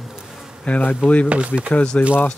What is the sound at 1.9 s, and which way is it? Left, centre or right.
Speech, left.